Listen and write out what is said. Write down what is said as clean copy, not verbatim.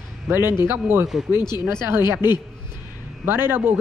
Vậy nên thì góc ngồi của quý anh chị nó sẽ hơi hẹp đi. Và đây là bộ.